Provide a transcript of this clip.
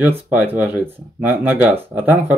Идет спать, ложится на газ. А там